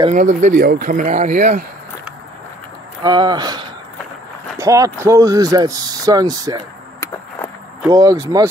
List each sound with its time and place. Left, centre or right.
0.1 s speech: right
3.0 s speech: centre
7.9 s speech: centre